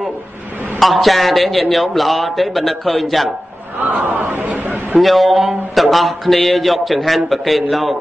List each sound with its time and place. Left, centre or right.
0.7 s a man's voice: centre
4.0 s a sound: right
5.0 s a man's voice: centre